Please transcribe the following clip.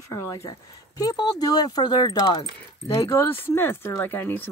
Like that. People do it for their dog. They go to Smith. They're like, I need some.